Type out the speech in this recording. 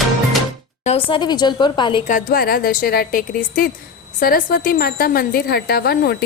નવસારી વિજલપોર પાલિકા દ્વારા દશેરા ટેકરી સ્થિત સરસ્વતી માતા મંદિર હટાવવા નોટિસ.